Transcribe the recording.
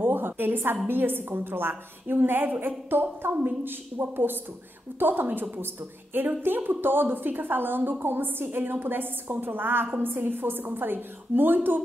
Morra, ele sabia se controlar. E o Neville é totalmente o oposto, totalmente oposto. Ele o tempo todo fica falando como se ele não pudesse se controlar, como se ele fosse, como falei, muito.